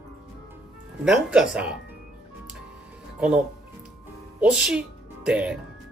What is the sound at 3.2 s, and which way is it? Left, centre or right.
Speech, centre.